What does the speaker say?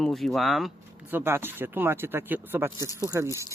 Mówiłam. Zobaczcie, tu macie takie, zobaczcie, suche liście.